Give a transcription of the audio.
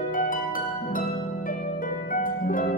(no speech)